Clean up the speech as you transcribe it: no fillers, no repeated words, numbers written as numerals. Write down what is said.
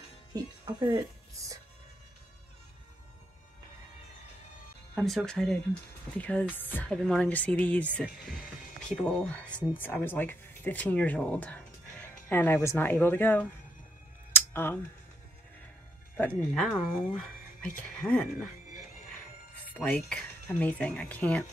The outfits. I'm so excited because I've been wanting to see these people since I was like 15 years old and I was not able to go. But now I can. It's like amazing. I can't